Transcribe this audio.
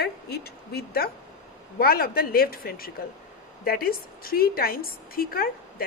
It with the wall of the left ventricle, that is 3 times thicker than.